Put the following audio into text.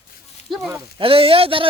আরে এই দাঁড়া।